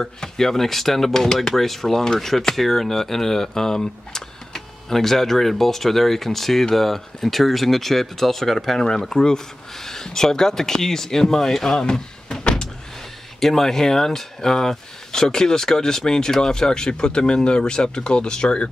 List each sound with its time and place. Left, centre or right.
0.0 s speech: centre